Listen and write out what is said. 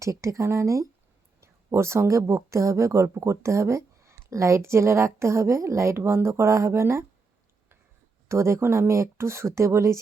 ঠিক ঠিকানা নেই। ওর সঙ্গে বকতে হবে, গল্প করতে হবে, লাইট জ্বেলে রাখতে হবে, লাইট বন্ধ করা হবে না। তো দেখুন আমি একটু শুতে বলেছি।